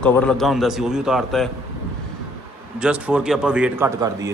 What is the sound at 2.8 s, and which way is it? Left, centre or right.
A man's voice, centre.